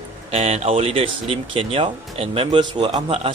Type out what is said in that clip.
And our leader is Lim Kian Yao, and members were Ahmad.